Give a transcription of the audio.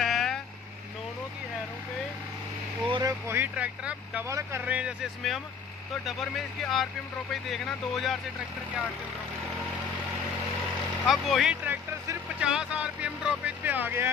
है नोनो की हैरों पे, और वही ट्रैक्टर अब डबल कर रहे हैं जैसे इसमें हम, तो डबल में इसकी आरपीएम ड्रॉपेज देखना, 2000 से ट्रैक्टर के आरपीएम ड्रॉपेज। अब वही ट्रैक्टर सिर्फ 50 आरपीएम ड्रॉपेज पे आ गया है।